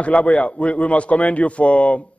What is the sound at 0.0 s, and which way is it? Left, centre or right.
Speech, left.